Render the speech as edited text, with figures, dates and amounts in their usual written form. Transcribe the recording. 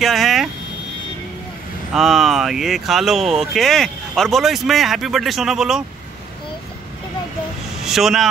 क्या है? हाँ ये खा लो, ओके। और बोलो इसमें हैप्पी बर्थडे सोना बोलो। सोना।